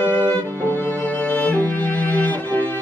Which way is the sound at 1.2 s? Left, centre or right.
Left.